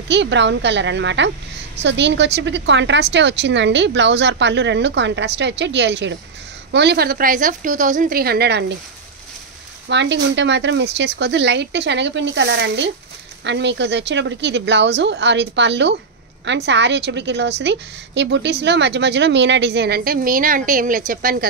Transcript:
Brown colour అనమాట. So దీనికి వచ్చేప్పటికి కాంట్రాస్టే వచ్చిందండి. బ్లౌజ్ are పళ్ళు రెండు కాంట్రాస్టే వచ్చి dual shade. Only for the price of 2300 అండి. వాంటింగ్ ఉంటే మాత్రం మిస్ చేసుకోవద్దు. లైట్ శనగపిండి కలర్ అండి. అండ్ మీకు ఇది వచ్చేటప్పటికి ఇది బ్లౌజు are ఇది పళ్ళు. అండ్ శారీ వచ్చేప్పటికి ఇలా వస్తుంది. ఈ బుటీస్లో మధ్య మధ్యలో మీనా డిజైన్, అంటే మీనా అంటే ఏం లేదు చెప్పాను కదా.